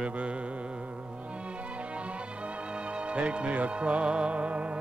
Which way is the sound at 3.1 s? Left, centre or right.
Right.